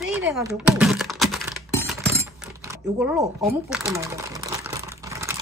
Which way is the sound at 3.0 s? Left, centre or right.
Centre.